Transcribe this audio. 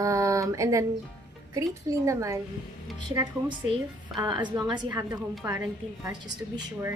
And then, gratefully naman, she got home safe, as long as you have the home quarantine pass, just to be sure.